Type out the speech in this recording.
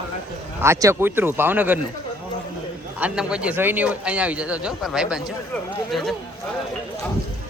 આ છે કૂતરું ભાવનગરનું. આને તમે કોઈ જે સહી નહીં હોય, અહીંયા આવી જજો. જો પર ભાઈ બંધ છે, જો જો.